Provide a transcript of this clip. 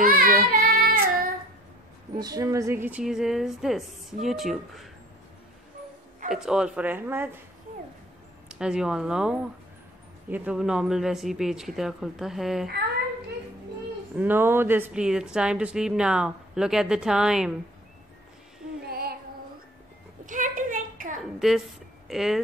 दूसरे मज़े की चीज़ is this YouTube. It's all for Ahmed, as you all know. ये तो नॉर्मल वैसे ही पेज की तरह खुलता है। No, this please, it's time to sleep now. Look at the time. No. Time to wake up. This is.